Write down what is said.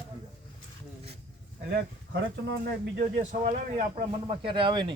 એટલે ખર્ચનો ને બીજો જે સવાલ આવે ને એ આપણા મનમાં ક્યારે આવે નહીં.